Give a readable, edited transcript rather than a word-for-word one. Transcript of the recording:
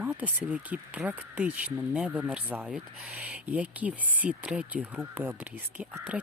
Клематисів, які практично не вимерзають, які всі третьої групи обрізки, а третя